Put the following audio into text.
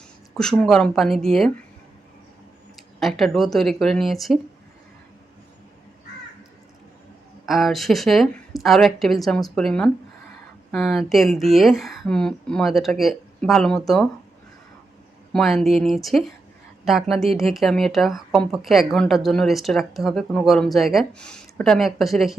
কুসুম গরম পানি দিয়ে একটা ডো তৈরি করে নিয়েছি। আর শেষে আরও 1 টেবিল চামচ পরিমাণ তেল দিয়ে ময়দাটাকে ভালো মতো ময়ান দিয়ে নিয়েছি। ঢাকনা দিয়ে ঢেকে আমি এটা কমপক্ষে 1 ঘন্টার জন্য রেস্টে রাখতে হবে কোনো গরম জায়গায়। ওটা আমি একপাশে রেখে।